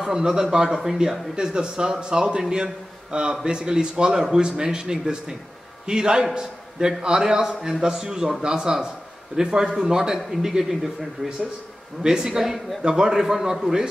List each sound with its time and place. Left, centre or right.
0.0 s a man's voice: centre
12.0 s a man's voice: centre